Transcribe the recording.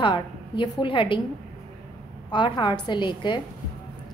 Heart, ये full heading और heart से लेकर।